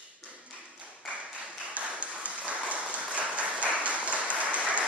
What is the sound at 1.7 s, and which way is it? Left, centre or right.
Applause, right.